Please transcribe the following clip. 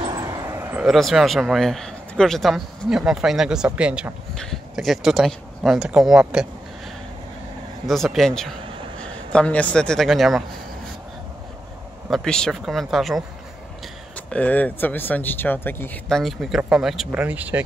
Rozwiążę moje. Tylko że tam nie mam fajnego zapięcia. Tak jak tutaj mam taką łapkę do zapięcia. Tam niestety tego nie ma. Napiszcie w komentarzu, co wy sądzicie o takich tanich mikrofonach. Czy braliście